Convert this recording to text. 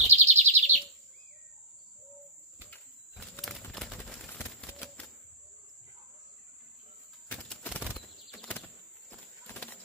(no speech)